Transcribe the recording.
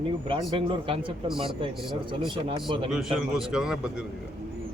ನೀವು ಬ್ರಾಂಡ್ ಬೆಂಗಳೂರು ಕಾನ್ಸೆಪ್ಟಲ್ಲಿ ಮಾಡ್ತಾ ಇದ್ರಿ, ಏನಾದ್ರು ಸೊಲ್ಯೂಷನ್ ಆಗ್ಬೋದಾ? ಸೊಲ್ಯೂಷನ್ಗೋಸ್ಕರನೇ ಬಂದಿರೋದು ಈಗ.